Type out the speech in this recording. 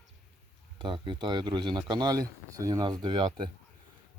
Так, вітаю, друзі, на каналі. Сьогодні у нас 9.